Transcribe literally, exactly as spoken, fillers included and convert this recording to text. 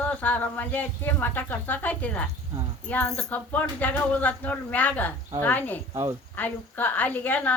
ಸಾವಿರ ಮಂದಿ ಹಚ್ಚಿ ಮಠ ಕಟ್ಸಕ್ ಹಚ್ಚಿದ. ಹಾಂ. ಯಾ ಒಂದು ಕಂಪೌಂಡ್ ಜಾಗ ಉಳ್ದತ್ ನೋಡ್ರಿ ಮ್ಯಾಗ ಕಾಣಿ. ಹೌದು. ಅಲ್ಲಿ ಕ- ಅಲ್ಲಿಗೆ.